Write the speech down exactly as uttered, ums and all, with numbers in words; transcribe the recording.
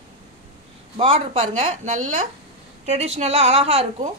Border பாருங்கள், நல்லா ட்ரெடிஷ்னலாக அழகாக இருக்கும்.